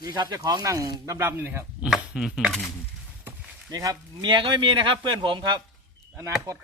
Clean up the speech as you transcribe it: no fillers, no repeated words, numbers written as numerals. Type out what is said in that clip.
นี่ครับเจ้าของนั่งดำๆนี่นะครับ นี่ครับ เมียก็ไม่มีนะครับ เพื่อนผมครับ อนาคต